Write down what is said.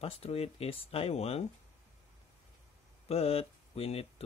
Pass through it is I1, but we need to